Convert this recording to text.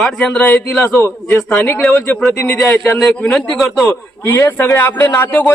घाटशेंद्रा येथील असो, जे स्थानिक लेवलचे प्रतिनिधी आहेत त्यांना एक विनंती करतो की हे सगळे आपले नाते.